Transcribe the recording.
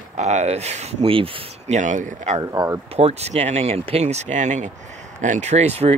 We've, you know, our port scanning and ping scanning and traceroute.